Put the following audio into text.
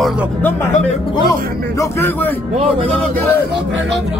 No mames. ¿Cómo? ¿Yo qué, güey? No, güey, no quiere. El otro.